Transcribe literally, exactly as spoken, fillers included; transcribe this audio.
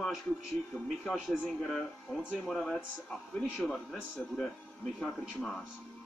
Tomáš Krupčík, Michal Schlesinger, Ondřej Moravec a finišovat dnes se bude Michal Krčmář.